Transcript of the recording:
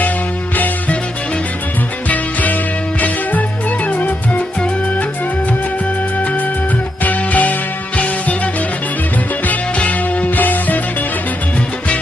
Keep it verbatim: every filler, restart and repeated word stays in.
(no speech)